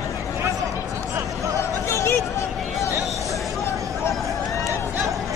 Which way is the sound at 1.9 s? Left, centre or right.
Left.